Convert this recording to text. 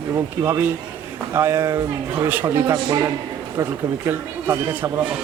এবং কীভাবে সহযোগিতা করলেন পেট্রোকেমিক্যাল, তাদের কাছে আমরা।